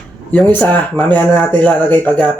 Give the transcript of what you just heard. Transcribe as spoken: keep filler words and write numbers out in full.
Yung isa, mamaya na natin ilalagay pag